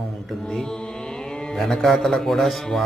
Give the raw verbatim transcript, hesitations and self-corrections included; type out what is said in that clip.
ఉంటుంది. వెనకాతల కూడా స్వా.